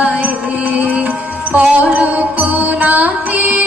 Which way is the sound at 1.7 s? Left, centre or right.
Right.